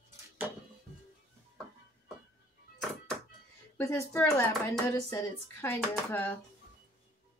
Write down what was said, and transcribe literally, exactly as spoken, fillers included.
With this burlap, I noticed that it's kind of uh,